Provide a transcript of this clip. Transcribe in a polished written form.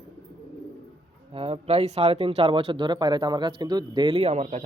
হ্যাঁ, প্রায় 3.5-4 বছর ধরে পায়রাটা আমার কাছে, কিন্তু ডেলি আমার কাছে।